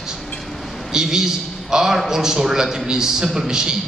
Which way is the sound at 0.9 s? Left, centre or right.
Centre.